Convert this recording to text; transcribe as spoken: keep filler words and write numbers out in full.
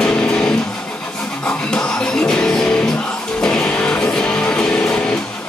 I'm not in this.